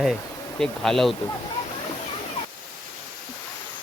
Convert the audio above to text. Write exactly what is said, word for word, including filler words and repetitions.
आहे ते घालवतो.